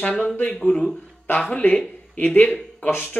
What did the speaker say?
আনন্দই গুরু, তাহলে এদের কষ্ট।